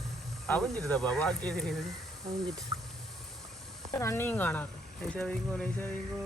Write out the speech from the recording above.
அவிஞ்சிட்டுதாப்பா, பாக்கி தெரியுது. அவிஞ்சிட்டு தண்ணியும் காணாது. நைஸா வைங்கோ, நைஸா வைங்கோ.